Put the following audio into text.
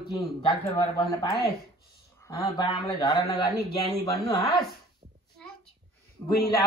कि डाक्टर भएर बस्न पाएस्, बाबाआमालाई झगडा नगर्ने ज्ञानी बन्नु हस्। बहिनीलाई।